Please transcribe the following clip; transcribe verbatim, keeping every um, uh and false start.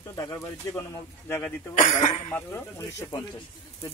ঢাকার বাইরে যে কোনো জায়গা দিতে পারবেন, মাত্র উনিশশো পঞ্চাশ।